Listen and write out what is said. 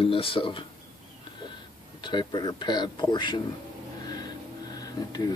Of the typewriter pad portion. I do.